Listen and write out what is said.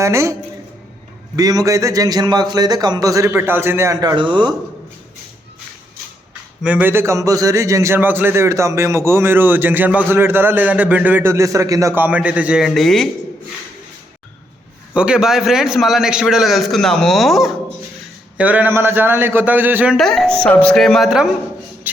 కానీ భీముకైతే జంక్షన్ బాక్స్లో అయితే కంపల్సరీ పెట్టాల్సిందే అంటాడు. మేమైతే కంపల్సరీ జంక్షన్ బాక్స్లో అయితే పెడతాం భీముకు. మీరు జంక్షన్ బాక్స్లో పెడతారా లేదంటే బెండు పెట్టి వదిలేస్తారా? కింద కామెంట్ అయితే చేయండి. Okay, bye friends, మళ్ళీ నెక్స్ట్ వీడియోలో కలుసుకుందాము. ఎవరైనా మన ఛానల్ని కొత్తగా చూసి ఉంటే సబ్స్క్రైబ్ మాత్రం.